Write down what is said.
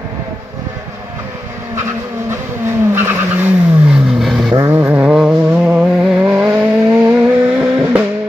(no speech)